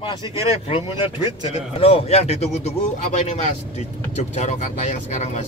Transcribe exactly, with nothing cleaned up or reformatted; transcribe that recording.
Masih kere, belum punya duit jadi. Loh, yang ditunggu-tunggu apa ini, Mas, di Jogjarokarta yang sekarang, Mas?